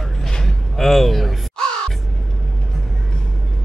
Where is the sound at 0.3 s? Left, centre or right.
Centre.